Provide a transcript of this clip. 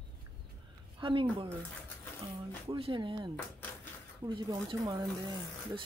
화밍벌, 꿀새는 우리 집에 엄청 많은데 몇